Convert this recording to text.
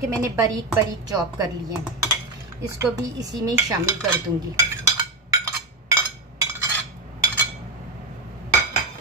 मैंने बारीक बारीक चॉप कर लिए हैं, इसको भी इसी में शामिल कर दूंगी।